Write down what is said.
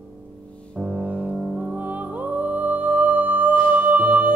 (no speech)